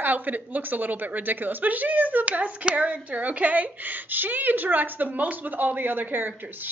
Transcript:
Outfit looks a little bit ridiculous, but she is the best character, okay? She interacts the most with all the other characters.